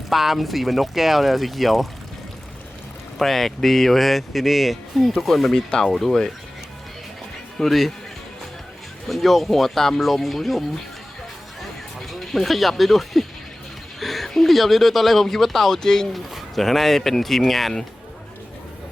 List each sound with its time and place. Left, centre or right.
0.1 s speech: centre
3.2 s speech: centre
7.6 s speech: centre
9.0 s speech: centre
11.6 s a sound: centre
14.0 s speech: centre